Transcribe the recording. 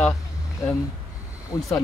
Uns da